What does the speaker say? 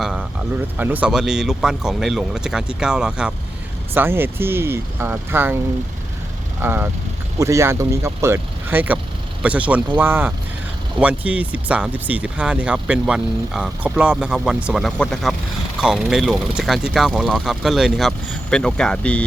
อนุสาวรีย์รูปปั้นของในหลวงรัชกาลที่ 9 แล้วครับ สาเหตุที่ทาง อุทยานตรงนี้ครับเปิดให้กับประชาชน เพราะว่า วันที่ 13 14 15นี่ครับเป็นวันครบรอบนะครับ วันสวรรคตนะครับของในหลวงรัชกาลที่ 9 ของเราครับ ก็เลยนี่ครับเป็นโอกาสดี